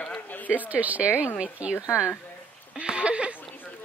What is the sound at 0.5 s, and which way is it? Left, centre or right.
A woman's voice, right.